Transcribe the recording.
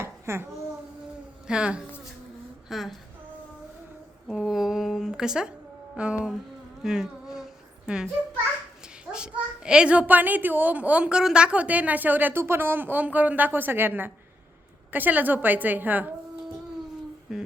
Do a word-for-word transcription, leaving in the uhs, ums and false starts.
हां हां हां ओम कसं? ओम. हम्म, हम्म. ए, झोपा नाही ती, ओम ओम करून दाखवते ना. शौर्या, तू पण ओम ओम करून दाखव सगळ्यांना. कशाला झोपायचंय? हां.